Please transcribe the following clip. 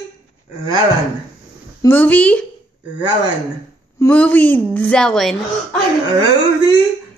Zellen. Movie? Zellen. Movie Zellen. Movie.